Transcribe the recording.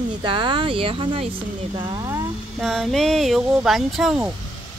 입니다. 예, 하나 있습니다. 그 다음에 요거 만창옥.